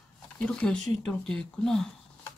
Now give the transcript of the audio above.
이렇게 열 수 있도록 되어 있구나.